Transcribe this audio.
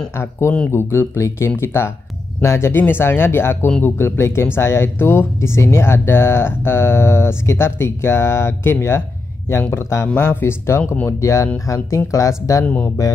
Akun Google Play Game kita. Nah, jadi misalnya di akun Google Play Game saya itu di sini ada sekitar 3 game ya. Yang pertama Fishdom, kemudian Hunting Class, dan Mobile.